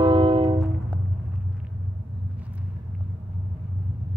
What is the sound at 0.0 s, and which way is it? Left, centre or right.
Music, right.